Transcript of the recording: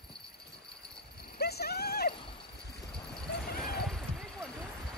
Fish on! Fish on! Big one, dude.